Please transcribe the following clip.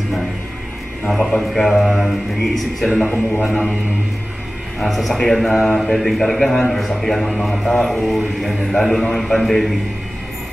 Na kapag nag-iisip sila na kumuha ng sasakyan na pwedeng kargahan or sakyan ng mga tao, ganyan, lalo na ngayong pandemic.